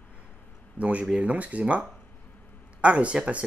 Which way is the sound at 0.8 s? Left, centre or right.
Right.